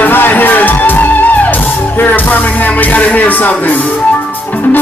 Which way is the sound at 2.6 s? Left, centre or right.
Left.